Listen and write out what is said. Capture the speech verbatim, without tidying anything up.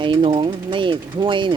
หนองในห้วยเนี่ย